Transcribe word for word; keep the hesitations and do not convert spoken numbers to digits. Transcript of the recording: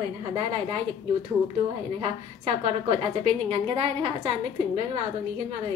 นะคะได้รายได้จาก YouTube ด้วยนะคะชาวกรกฎอาจจะเป็นอย่างนั้นก็ได้นะคะอาจารย์นึกถึงเรื่องราวตรงนี้ขึ้นมาเลย